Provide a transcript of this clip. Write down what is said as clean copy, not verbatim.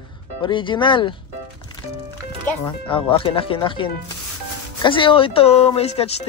Original. Yes. Oh, ako, akin, akin, akin. Kasi oh, ito oh, may scotch.